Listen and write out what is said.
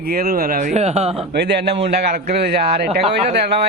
কি আর আমি ওই দেন না মুন্ডা খারাপ করে দিয়েছে, আর টাকা পয়সা দেন না।